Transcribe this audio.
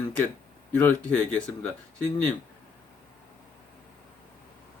이렇게 얘기했습니다. 신님,